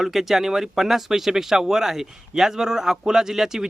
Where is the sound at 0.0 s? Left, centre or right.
Centre.